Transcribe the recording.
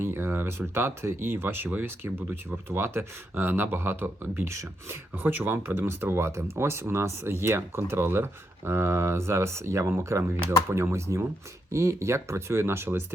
Результат, і ваші вивіски будуть вартувати набагато більше. Хочу вам продемонструвати. Ось у нас є контролер. Зараз я вам окреме відео по ньому зніму. І як працює наша LED.